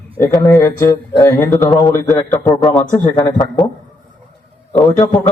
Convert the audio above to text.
এখানে হচ্ছে হিন্দু ধর্মাবলম্বীদের একটা প্রোগ্রাম আছে, সেখানে থাকবো। তো ওইটা প্রোগ্রাম।